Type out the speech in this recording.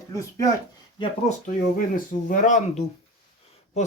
Плюс 5, я просто його винесу в веранду.